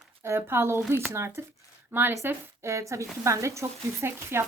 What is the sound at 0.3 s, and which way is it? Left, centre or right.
Speech, right.